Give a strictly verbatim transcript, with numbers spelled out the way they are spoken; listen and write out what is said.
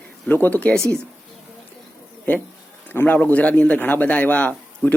લોકો તો કહે છે જ. હે, હમણાં આપણા ગુજરાતની અંદર ઘણા બધા એવા.